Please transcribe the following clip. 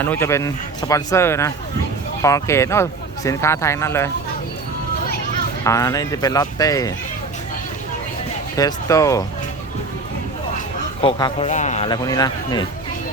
อันนู้นจะเป็นสปอนเซอร์นะ คอลเกตสินค้าไทยนั่นเลย นี่จะเป็นลอตเต้ เทสโต้ โคคาโคล่าอะไรพวกนี้นะ นี่